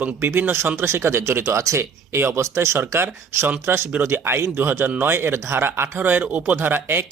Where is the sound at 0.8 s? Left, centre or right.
Right.